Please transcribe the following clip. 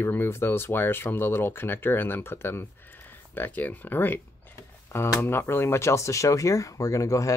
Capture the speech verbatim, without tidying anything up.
Remove those wires from the little connector and then put them back in. All right. Um, not really much else to show here. We're gonna go ahead.